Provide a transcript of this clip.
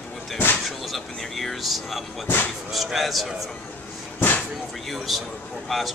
With their shoulders up in their ears, whether it be from stress or from overuse or poor posture.